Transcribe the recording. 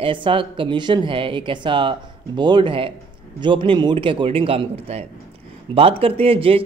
ऐसा कमीशन है, एक ऐसा बोर्ड है जो अपने मूड के अकॉर्डिंग काम करता है। बात करते हैं जे।